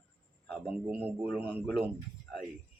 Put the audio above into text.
Habang gumugulong ang gulong ay